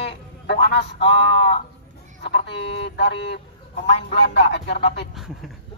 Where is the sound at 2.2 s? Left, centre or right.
Left.